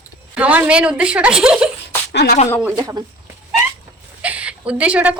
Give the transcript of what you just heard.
আমার মেন উদ্দেশ্যটা কি? না, দেখাবেন। উদ্দেশ্যটা।